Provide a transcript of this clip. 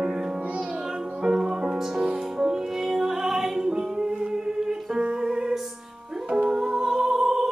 In ein mildes.